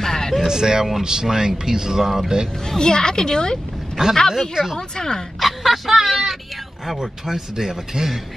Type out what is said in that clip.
And say I want to slang pieces all day. Yeah, I can do it. I'll be here on time. I work twice a day if I can.